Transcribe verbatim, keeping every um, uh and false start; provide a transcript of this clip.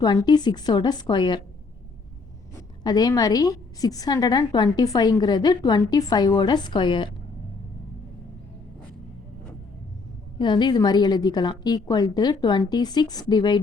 Twenty சிக்ஸோட square. அதே மாதிரி six hundred and twenty ஃபைவ்ங்கிறது twenty ஃபைவோட square. இதை வந்து இது மாதிரி எழுதிக்கலாம். Equal to twenty six divide.